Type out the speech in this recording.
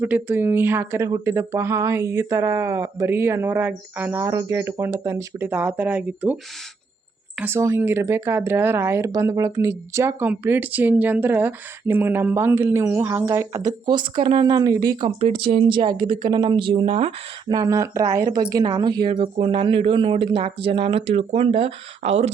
ಬಿಟ್ಟಿತ್ತು, ಇವ ಯಾಕರೆ ಹುಟ್ಟಿದಪ್ಪ, ಹಾಂ ಈ ಥರ ಬರೀ ಅನಾರೋಗ್ಯ ಇಟ್ಕೊಂಡು ಅನಿಸ್ಬಿಟ್ಟಿತ್ತು, ಆ ಥರ ಆಗಿತ್ತು. ಸೊ ಹಿಂಗಿರ್ಬೇಕಾದ್ರೆ ರಾಯರು ಬಂದ ಬಳಿಕ ನಿಜ ಕಂಪ್ಲೀಟ್ ಚೇಂಜ್ ಅಂದ್ರೆ ನಿಮಗೆ ನಂಬಂಗಿಲ್ಲ ನೀವು. ಹಂಗಾಗಿ ಅದಕ್ಕೋಸ್ಕರ ನಾನು ಇಡೀ ಕಂಪ್ಲೀಟ್ ಚೇಂಜ್ ಆಗಿದ್ದಕ್ಕೆ ನಮ್ಮ ಜೀವನ ನಾನು ರಾಯರ ಬಗ್ಗೆ ನಾನು ಹೇಳಬೇಕು. ನನ್ನ ವಿಡಿಯೋ ನೋಡಿದ ನಾಲ್ಕು ಜನನೂ ತಿಳ್ಕೊಂಡು ಅವ್ರ.